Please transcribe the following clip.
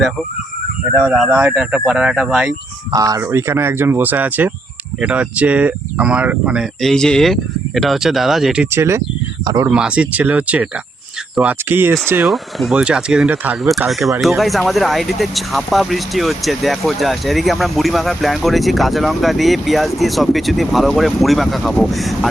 দেখো, এটা দাদা, এটা একটা পাড়ার একটা ভাই, আর ওইখানে একজন বসে আছে। এটা হচ্ছে আমার মানে এই যে এটা হচ্ছে দাদা জেঠির ছেলে, আর ওর মাসির ছেলে হচ্ছে এটা। তো আজকেই এসছে ও, বলছে আজকে দিনটা থাকবে, কালকে বাড়ি। তো গাইস আমাদের আইডিতে ছাপা বৃষ্টি হচ্ছে, দেখো জাস্ট। এদিকে আমরা মুড়ি মাখার প্ল্যান করেছি, কাঁচা লঙ্কা দিয়ে, পেঁয়াজ দিয়ে, সব কিছু দিয়ে ভালো করে মুড়ি মাখা খাবো। আর